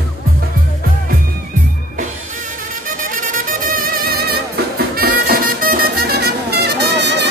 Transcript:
(no speech)